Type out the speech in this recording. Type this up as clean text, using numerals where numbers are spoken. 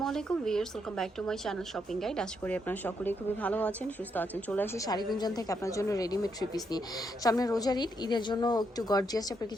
আলাইকুম viewers, welcome back to my channel Shopping Guide. আশা করি আপনারা সকলেই খুবই ভালো আছেন, সুস্থ আছেন। চলে আসি শাড়ি গুঞ্জন থেকে আপনার জন্য readymade three piece নিয়ে। সামনে রোজার ঈদ, ঈদের জন্য একটু গর্জিয়াস টাইপের কিছু।